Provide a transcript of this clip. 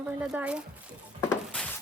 Виглядає.